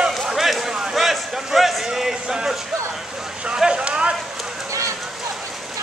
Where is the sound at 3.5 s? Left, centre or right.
Right.